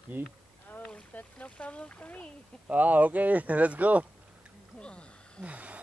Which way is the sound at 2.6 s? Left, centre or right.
Right.